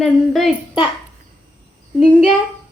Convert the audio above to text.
ಅಂದ್ರೆ ಇಷ್ಟ. ನಿಂಗೆ?